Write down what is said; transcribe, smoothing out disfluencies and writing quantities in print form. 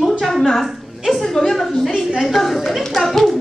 Muchas más, es el gobierno kirchnerista. Entonces, en esta pugna.